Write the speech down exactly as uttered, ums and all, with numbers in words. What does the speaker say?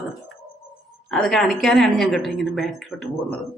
അത് കാണിക്കാനാണ് ഞാൻ കേട്ടോ ഇങ്ങനെ ബാക്കിലോട്ട് പോകുന്നത്.